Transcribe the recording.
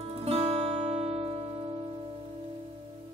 (no speech)